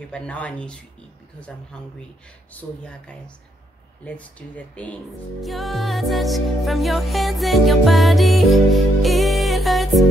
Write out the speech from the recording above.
But now I need to eat because I'm hungry. So yeah, guys, let's do the things. Your touch from your hands and your body, it hurts.